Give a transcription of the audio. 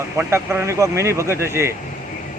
કોન્ટ્રાક્ટરની કોઈક મિની ભગત હશે.